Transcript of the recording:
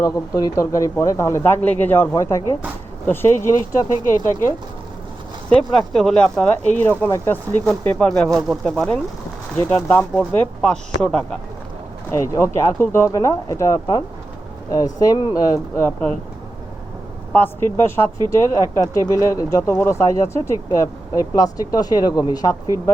রকম তরি তরকারি পড়ে, তাহলে দাগ লেগে যাওয়ার ভয় থাকে। তো সেই জিনিসটা থেকে এটাকে সেফ রাখতে হলে আপনারা এই রকম একটা সিলিকন পেপার ব্যবহার করতে পারেন, যেটার দাম পড়বে 500 টাকা। এই যে ওকে, আর খুলতে হবে না। এটা আপনার সেম আপনার 5 ফিট বা 7 ফিটের একটা টেবিলের যত বড় সাইজ আছে, ঠিক এই প্লাস্টিকটাও সেরকমই 7 ফিট বাই।